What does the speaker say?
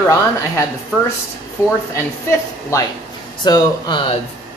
On, I had the first, fourth, and fifth light. So